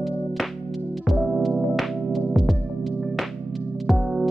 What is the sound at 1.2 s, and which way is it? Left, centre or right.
Music, centre.